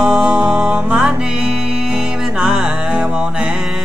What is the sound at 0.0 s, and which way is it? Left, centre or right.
Music, centre.